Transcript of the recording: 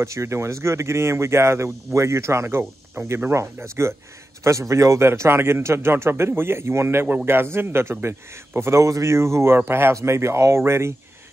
What you're doing. It's good to get in with guys that where you're trying to go. Don't get me wrong. That's good. Especially for y'all that are trying to get into dump truck business. Well, yeah, you want to network with guys that's in the dump truck business. But for those of you who are perhaps maybe already